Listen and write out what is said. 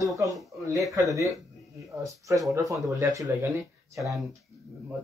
ꯑꯗꯨ ꯂꯦꯛ ꯈꯔꯗꯗꯤ ꯐ꯭ꯔꯦꯁ ꯋꯥꯇꯔ ꯐꯪꯗꯕ ꯂꯦꯛꯁꯨ ꯂꯩꯒꯅꯤ, ꯁꯦꯂꯥꯏꯟ।